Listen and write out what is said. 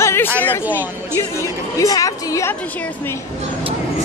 Better share with me. You have to share with me.